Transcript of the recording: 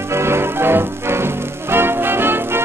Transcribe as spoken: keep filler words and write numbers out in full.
(no speech)